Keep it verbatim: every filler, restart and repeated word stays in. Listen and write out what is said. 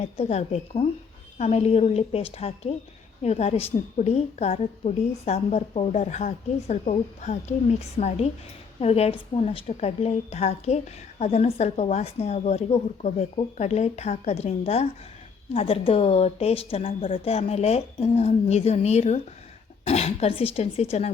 ಮೆತ್ತಗಾಗಬೇಕು. ಆಮೇಲೆ ಈರುಳ್ಳಿ ಪೇಸ್ಟ್ ಹಾಕಿ, ಇವಾಗ ಅರಿಶಿನದ ಪುಡಿ, ಖಾರದ ಪುಡಿ, ಸಾಂಬಾರು ಪೌಡರ್ ಹಾಕಿ, ಸ್ವಲ್ಪ ಉಪ್ಪು ಹಾಕಿ ಮಿಕ್ಸ್ ಮಾಡಿ. ಇವಾಗ ಎರಡು ಸ್ಪೂನಷ್ಟು ಕಡಲೆ ಹಿಟ್ಟು ಹಾಕಿ ಅದನ್ನು ಸ್ವಲ್ಪ ವಾಸನೆ ಆಗೋವರೆಗೂ ಹುರ್ಕೋಬೇಕು. ಕಡಲೆ ಹಿಟ್ಟು ಹಾಕೋದ್ರಿಂದ ಅದರದ್ದು ಟೇಸ್ಟ್ ಚೆನ್ನಾಗಿ ಬರುತ್ತೆ. ಆಮೇಲೆ ಇದು ನೀರು ಕನ್ಸಿಸ್ಟೆನ್ಸಿ ಚೆನ್ನಾಗಿ.